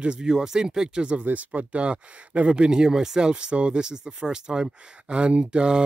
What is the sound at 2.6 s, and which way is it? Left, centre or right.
Speech, centre.